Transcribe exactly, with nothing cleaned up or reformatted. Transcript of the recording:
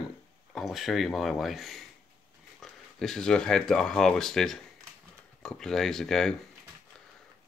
I will show you my way. This is a head that I harvested a couple of days ago.